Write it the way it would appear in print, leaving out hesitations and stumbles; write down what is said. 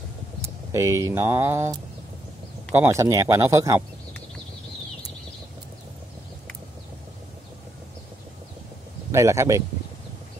Thì nó có màu xanh nhạt và nó phớt hồng. Đây là khác biệt.